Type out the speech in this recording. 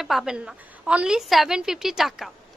পাবেন না। অনলি 750 টাকা।